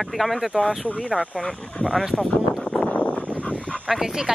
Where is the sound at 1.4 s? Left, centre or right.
Centre.